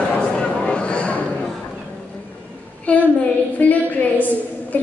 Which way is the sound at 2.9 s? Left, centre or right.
Left.